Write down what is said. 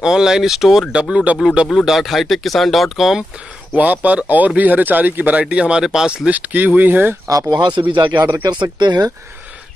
Online store www.hitechkisan.com, वहाँ पर और भी हरे चारे की वैरायटी हमारे पास लिस्ट की हुई है, आप वहाँ से भी जाके ऑर्डर कर सकते हैं।